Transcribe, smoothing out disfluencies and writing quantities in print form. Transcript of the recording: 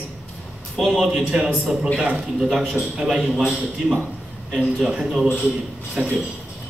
For more details product introduction, I will invite Dima and hand over to him. Thank you.